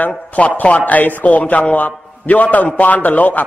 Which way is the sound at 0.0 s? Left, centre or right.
Left.